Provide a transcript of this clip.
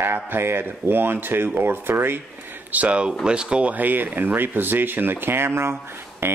iPad 1, 2, or 3. So let's go ahead and reposition the camera.